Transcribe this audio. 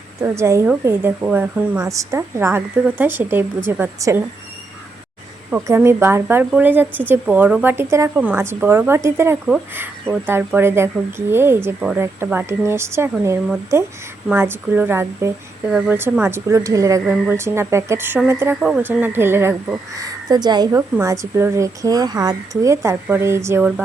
তো যাই হোক, এই দেখো ও এখন মাছটা রাখবে কোথায় সেটাই বুঝে পাচ্ছে না। ওকে আমি বারবার বলে যাচ্ছি যে বড় বাটিতে রাখো মাছ, বড় বাটিতে রাখো। ও তারপরে দেখো গিয়ে এই যে বড় একটা বাটি নিয়ে এসছে, এখন এর মধ্যে মাছগুলো রাখবে। এবার বলছে মাছগুলো ঢেলে রাখবে, আমি বলছি না প্যাকেট সমেত রাখো, বলছে না ঢেলে রাখবো। তো যাই হোক, মাছগুলো রেখে হাত ধুয়ে তারপরে এই যে ওর।